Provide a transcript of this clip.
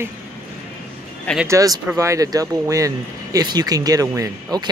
And it does provide a double win if you can get a win.